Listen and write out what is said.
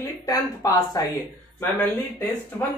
10th पास चाहिए। मैं mainly test 1।